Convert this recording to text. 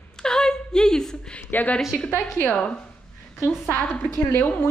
Ai, e é isso. E agora o Chico tá aqui, ó, cansado porque leu muito.